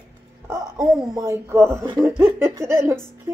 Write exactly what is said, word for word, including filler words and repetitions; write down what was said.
Oh, oh my god. That looks cute.